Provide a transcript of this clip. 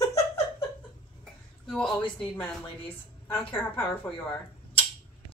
We will always need men, ladies. I don't care how powerful you are.